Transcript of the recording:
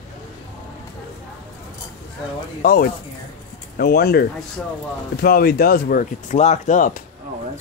So what do you Oh, sell here? No wonder. I sell. It probably does work. It's locked up. Oh, that's.